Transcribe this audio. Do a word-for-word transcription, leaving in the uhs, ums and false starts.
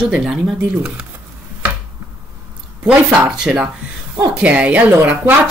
Dell'anima di lui. Puoi farcela. Ok, allora qua.